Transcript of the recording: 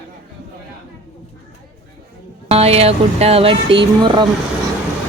കുട്ടവട്ടി മുറം.